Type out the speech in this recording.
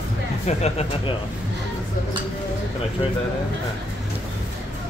Yeah. Can I trade that in?